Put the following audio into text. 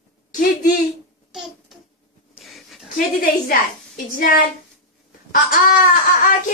Kedi. Kedi de İclal. İclal. Aa, aa,